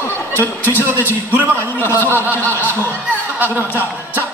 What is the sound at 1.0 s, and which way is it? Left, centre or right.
Speech, right.